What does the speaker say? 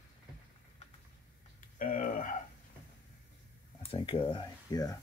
I think, yeah.